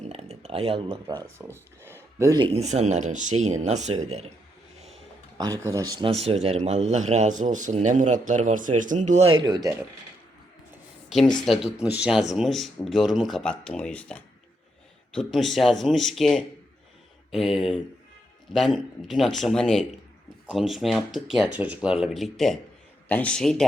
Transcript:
Dedi. Ay Allah razı olsun. Böyle insanların şeyini nasıl öderim? Arkadaş nasıl öderim? Allah razı olsun. Ne muratlar varsa versin, dua ile öderim. Kimisi de tutmuş yazmış, yorumu kapattım o yüzden. Tutmuş yazmış ki ben dün akşam hani konuşma yaptık ya çocuklarla birlikte. Ben şey